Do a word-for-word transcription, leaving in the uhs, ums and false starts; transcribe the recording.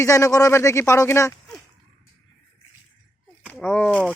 Design করো এবার দেখি পারো কিনা। ও।